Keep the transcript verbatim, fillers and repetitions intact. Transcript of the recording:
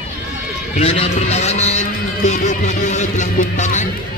Kerana perlawanan ke dua puluh dua telah pun tamat.